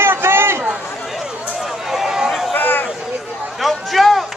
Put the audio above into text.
Don't jump!